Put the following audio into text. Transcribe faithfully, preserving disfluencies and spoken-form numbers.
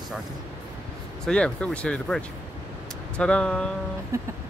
Exciting. So yeah, we thought we'd show you the bridge. Ta-da!